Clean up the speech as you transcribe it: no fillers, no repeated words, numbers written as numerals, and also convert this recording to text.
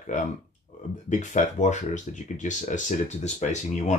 Big fat washers that you could just set it to the spacing you want.